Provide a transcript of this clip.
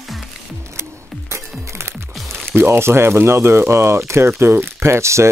We also have another character patch set.